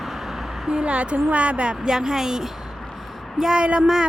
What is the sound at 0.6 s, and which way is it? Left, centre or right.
A woman's voice, centre.